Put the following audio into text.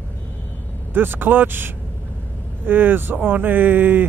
This clutch is on a